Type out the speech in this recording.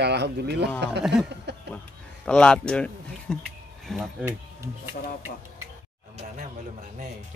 Alhamdulillah. Telat ya. Telat eh. Motor apa? Mrene melu mrene.